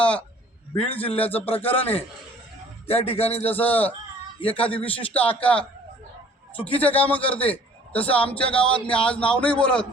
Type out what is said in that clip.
बीड जिल्ह्याचं प्रकरण आहे, त्या ठिकाणी जसं एखादी विशिष्ट आका चुकीचे कामं करते, तसं आमच्या गावात, मी आज नाव नाही बोलत.